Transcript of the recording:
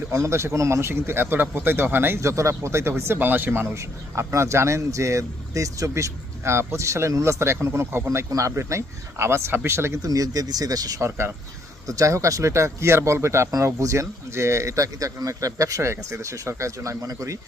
অন্য দেশে কোনো মানুষই কিন্তু এতটা প্রতারিত হয় নাই যতটা প্রতারিত হয়েছে বাংলাদেশি মানুষ। আপনারা জানেন যে 23, 24, 25 সালে নুল্লাস্তার এখনও কোনো খবর নাই, কোনো আপডেট নাই। আবার 26 সালে কিন্তু নিয়োগ দিয়ে দিচ্ছে দেশের সরকার। তো যাই হোক, আসলে এটা কি আর বলবো, এটা আপনারাও বুঝেন যে এটা কিন্তু এখন একটা ব্যবসা হয়ে গেছে দেশের সরকারের জন্য, আমি মনে করি।